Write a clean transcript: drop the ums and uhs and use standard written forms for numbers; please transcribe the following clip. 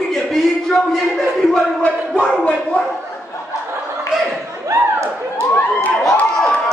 Get big trouble. Yeah, you better be running away. Run away, boy. Yeah.